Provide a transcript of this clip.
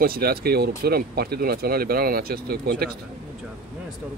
Considerați că e o ruptură în Partidul Național Liberal în acest context? Niciodată. Nu este o